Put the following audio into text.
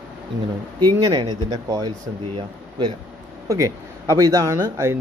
ഇങ്ങനെ വന്നു. ഇങ്ങനെയാണ് ഇതിന്റെ കോയിൽസ് എന്ത് ചെയ്യുക വരിക. ഓക്കെ, അപ്പോൾ ഇതാണ് അതിന്റെ.